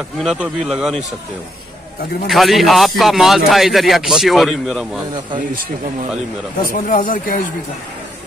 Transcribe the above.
तखमीना तो अभी लगा नहीं सकते हम। खाली आपका माल था इधर या किसी और? खाली मेरा माल, खाली मेरा। 10-15 हजार कैश भी था।